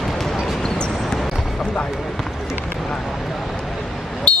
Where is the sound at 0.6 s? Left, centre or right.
Centre.